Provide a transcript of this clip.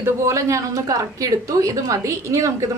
ഇതുപോലെ ഞാനൊന്ന് കറക്കിയെടുത്തു. ഇത് മതി. ഇനി നമുക്കിത്